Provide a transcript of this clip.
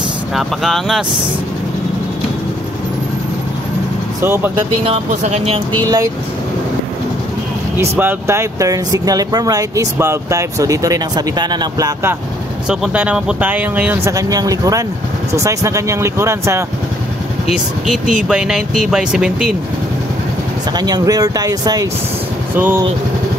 Napakaangas. So pagdating naman po sa kanyang taillight is bulb type, turn signal left from right is bulb type. So dito rin ang sabitanan ng plaka. So punta naman po tayo ngayon sa kanyang likuran. So size ng kanyang likuran sa is 80 by 90 by 17 sa kanyang rear tire size. So